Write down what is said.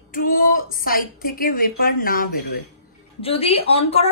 একটুও সাইড থেকে ভেপার না বেরোয়। যদি অন করার।